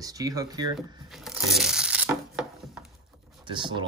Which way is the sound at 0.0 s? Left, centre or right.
Centre.